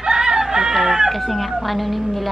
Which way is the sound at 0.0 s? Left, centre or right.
Right.